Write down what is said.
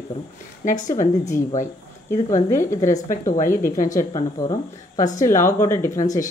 Next வந்து GY. இதுக்கு வந்து with respect to y differentiate பண்ண போகிறோம். First லாகோட differentiation.